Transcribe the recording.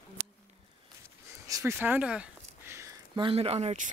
So we found a marmot on our